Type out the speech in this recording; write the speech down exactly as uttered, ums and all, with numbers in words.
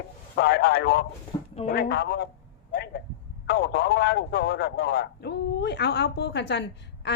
ตายอายบ่ โอ้ เลยถามว่าเก้าสองล่างตัวว่าซั่นเนาะว่า อุ้ยเอาเอาปูคันจัน